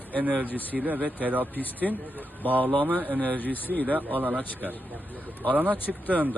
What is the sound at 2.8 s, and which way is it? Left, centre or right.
Speech, right.